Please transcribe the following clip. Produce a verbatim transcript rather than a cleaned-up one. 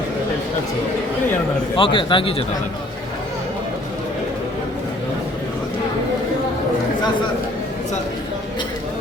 Okay, thank you ചേട്ടാ, thank you. Sir, sir, sir.